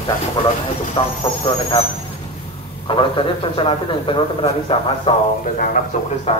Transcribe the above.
จากขบวนรถให้ถูกต้องครบถ้วนนะครับ ขบวนรถจะเรียบชานชาลาที่1เป็นรถธรรมดาที่352เดินทางรับส่งผู้โดยสาร